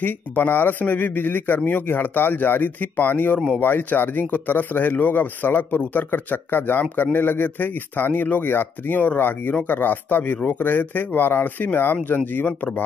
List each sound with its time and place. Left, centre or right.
0.0 s speech: left